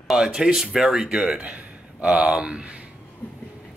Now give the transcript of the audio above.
It tastes very good.